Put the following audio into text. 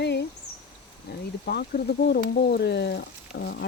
இது பார்க்குறதுக்கும் ரொம்ப ஒரு.